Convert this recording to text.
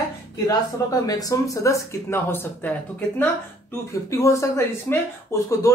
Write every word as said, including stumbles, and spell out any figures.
कि राज्यसभा का मैक्सिमम सदस्य कितना हो सकता है, तो कितना दो सौ पचास हो सकता है, जिसमें उसको दो।